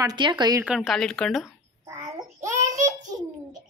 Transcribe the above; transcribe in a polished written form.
ಮಾಡ್ತೀಯಾ? ಕೈ ಹಿಡ್ಕೊಂಡು ಕಾಲು ಹಿಡ್ಕೊಂಡು?